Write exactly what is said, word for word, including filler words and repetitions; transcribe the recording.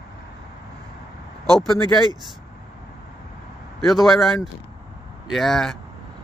Open the gates. The other way round. Yeah.